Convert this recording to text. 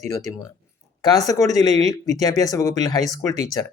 23. Kasaragod ജില്ലയിൽ വിദ്യാഭ്യാസ വകുപ്പിൽ high school teacher.